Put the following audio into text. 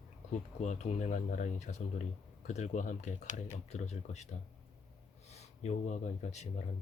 굽과 동맹한 나라의 자손들이 그들과 함께 칼에 엎드러질 것이다. 여호와가 이같이 말한다.